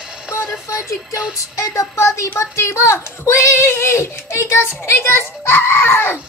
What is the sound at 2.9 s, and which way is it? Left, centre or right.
A child's voice, left.